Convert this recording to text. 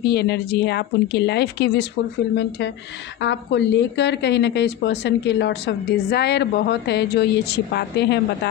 Energy है, आप उनकी लाइफ की विश फुलफिलमेंट है। आपको लेकर कहीं ना कहीं इस पर्सन के lots of desire बहुत है जो ये छिपाते हैं, बता।